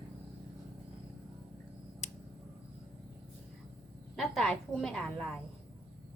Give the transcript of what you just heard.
น้าต่ายผู้ไม่อ่านไลน์